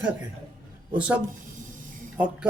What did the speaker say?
থাকে, ওসব ফটকা।